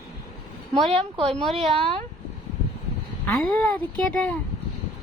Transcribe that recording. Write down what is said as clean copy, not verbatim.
মরিয়ম কই? মরিয়ম, আল্লাহ রে, কেডা?